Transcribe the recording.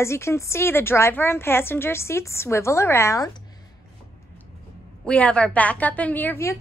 As you can see, the driver and passenger seats swivel around. We have our backup and rear view